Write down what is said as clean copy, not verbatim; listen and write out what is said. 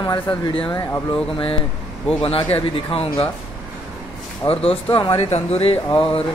हमारे साथ वीडियो में, आप लोगों को मैं वो बना के अभी दिखाऊंगा। और दोस्तों हमारी तंदूरी और।